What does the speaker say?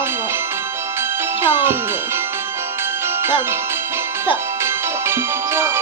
Tom.